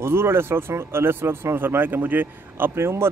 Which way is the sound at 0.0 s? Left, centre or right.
Right.